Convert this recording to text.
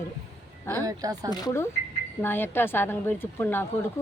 ఇప్పుడు నా ఎట్టా సారంగా పెడితే ఇప్పుడు నా కొడుకు.